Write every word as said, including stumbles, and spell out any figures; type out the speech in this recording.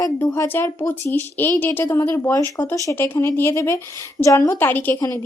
এক দু হাজার পঁচিশ এই ডেটে তোমাদের বয়স কত সেটা এখানে দিয়ে দেবে, জন্ম তারিখ এখানে।